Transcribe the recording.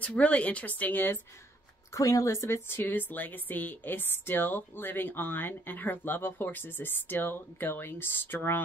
What's really interesting is Queen Elizabeth II's legacy is still living on, and her love of horses is still going strong.